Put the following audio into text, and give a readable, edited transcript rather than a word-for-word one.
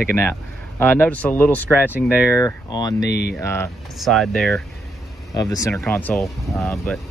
Take a nap. Notice a little scratching there on the side there of the center console, but